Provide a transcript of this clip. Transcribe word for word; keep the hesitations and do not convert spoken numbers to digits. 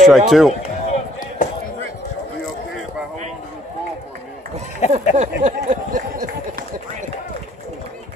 Strike two. Be okay if I hold on to this ball for a minute.